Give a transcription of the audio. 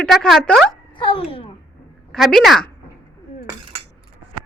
খা তো। খাবো না। খাবি না?